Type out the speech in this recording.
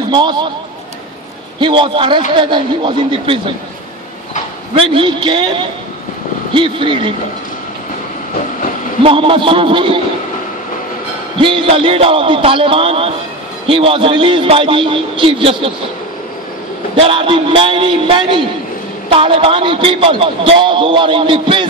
Mosque. He was arrested and he was in the prison. When he came, he freed him. Muhammad Sufi, he is the leader of the Taliban. He was released by the Chief Justice. There are the many, many Talibani people, those who are in the prison.